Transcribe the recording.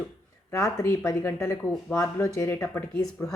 రాత్రి 10 గంటలకు వార్డులో చేరేటప్పటికీ స్పృహ.